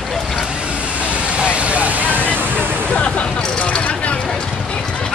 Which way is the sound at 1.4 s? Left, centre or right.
Right.